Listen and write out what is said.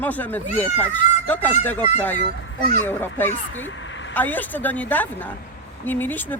Możemy wjechać do każdego kraju Unii Europejskiej, a jeszcze do niedawna nie mieliśmy.